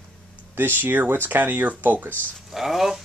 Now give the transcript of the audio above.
This year, what's kind of your focus? Oh,